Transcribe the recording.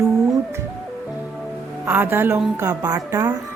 হলুদ, আদা লঙ্কা বাটা।